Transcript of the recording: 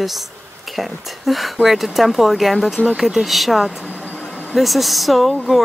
Just can't. We're at the temple again, but look at this shot. This is so gorgeous.